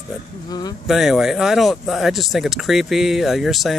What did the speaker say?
But anyway, I just think it's creepy. You're saying.